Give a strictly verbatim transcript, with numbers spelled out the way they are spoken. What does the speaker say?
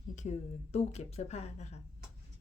นี่คือตู้เก็บเสื้อผ้านะคะ